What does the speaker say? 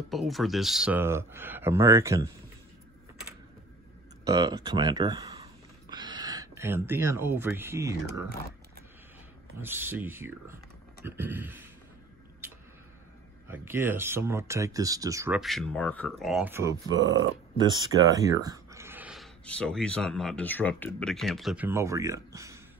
Over this American commander. And then over here, let's see here. I guess I'm going to take this disruption marker off of this guy here. So he's not disrupted, but I can't flip him over yet.